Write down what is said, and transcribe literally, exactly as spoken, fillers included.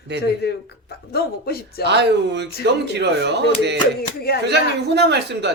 네네. 저희들 너무 먹고 싶죠? 아유, 너무 길어요. 네. 네네, 저기 그게 아니라 교장님 훈화 말씀도.